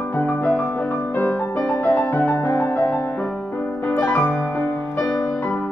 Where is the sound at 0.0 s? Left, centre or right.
Left.